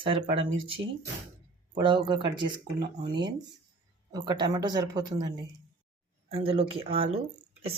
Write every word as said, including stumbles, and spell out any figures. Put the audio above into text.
సరిపడా మిర్చి, పొడవుగా కట్ చేసుకున్న ఆనియన్స్, ఒక టమాటో సరిపోతుందండి. అందులోకి ఆలు ప్లస్.